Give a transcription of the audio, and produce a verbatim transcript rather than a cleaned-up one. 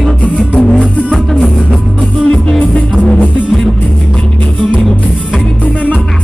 Porque tú me haces falta, no me dejes estar solito. Yo te amo, yo te quiero, te quiero, te quiero conmigo. Baby, tú me matas.